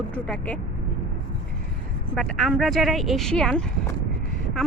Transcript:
সমুদ্রটাকে। But আমরা যারা Asian.